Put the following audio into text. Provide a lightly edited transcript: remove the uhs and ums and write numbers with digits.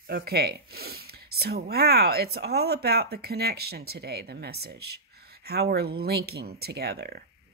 Okay, so wow, it's all about the connection today, the message, how we're linking together.